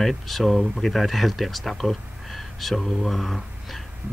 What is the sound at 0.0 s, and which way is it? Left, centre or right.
Speech, centre.